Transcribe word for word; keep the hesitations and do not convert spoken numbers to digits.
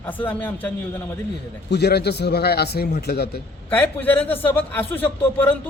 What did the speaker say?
असं आम्ही आमच्या निवेदनामध्ये लिहिलेलं आहे. पुजाऱ्यांचा सहभाग आहे असंही म्हटलं जातं. काही पुजाऱ्यांचा सहभाग असू शकतो, परंतु.